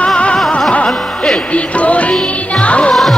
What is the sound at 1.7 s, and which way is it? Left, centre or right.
Music, left.